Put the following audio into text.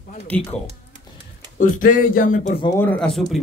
Tico. Usted llame por favor a su primer.